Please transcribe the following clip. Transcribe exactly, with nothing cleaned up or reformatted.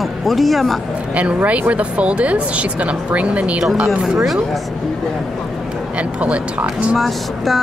折り山。 And right where the fold is, she's gonna bring the needle up through and pull it taut. 真下。